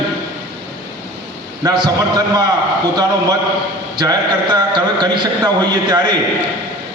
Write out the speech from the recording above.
ના સમર્થનમાં પોતાનો મત જાહેર કરી શકતા હોઈએ ત્યારે.